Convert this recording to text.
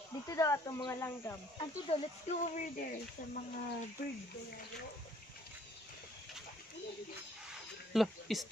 Dito daw atong mga langgam. Ato daw, let's go over there sa mga birds. Lah, is.